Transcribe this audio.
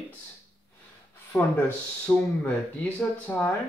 Von der Summe dieser Zahlen.